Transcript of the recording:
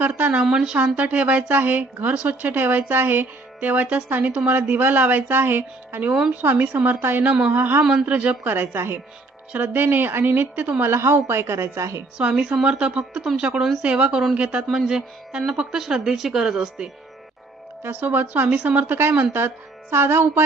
करताना मन शांत ठेवायचं आहे, घर स्वच्छ ठेवायचं आहे, देवाच्या स्थानी तुम्हाला दिवा लावायचा आहे आणि ओम स्वामी समर्थाय नमः हा मंत्र जप करायचा आहे. श्रद्धेने आणि नित्य तुम्हाला हा उपाय करायचा आहे. स्वामी समर्थ फक्त तुमच्याकडून सेवा करून घेतात, म्हणजे त्यांना फक्त श्रद्धेची गरज असते. त्यासोबत स्वामी समर्थ काय म्हणतात, साधा उपाय.